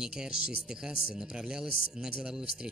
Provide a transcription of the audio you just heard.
Керш из Техаса направлялась на деловую встречу.